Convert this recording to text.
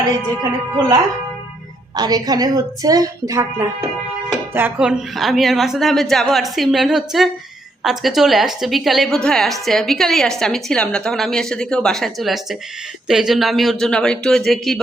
আর এই যে এখানে খোলা, আর এখানে হচ্ছে ঢাকনা। তো এখন আমি আর মাসুদ আহমেদ যাবো, আর সিমরান হচ্ছে আজকে চলে আসছে, বিকালে বোধ হয় আসছে, বিকালেই আসছে, আমি ছিলাম না তখন, আমি এসে দেখে ও বাসায় চলে আসছে। তো এই জন্য আমি ওর জন্য আবার একটু ওই যে কি